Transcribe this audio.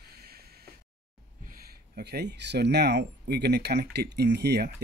Okay, so now we're going to connect it in here.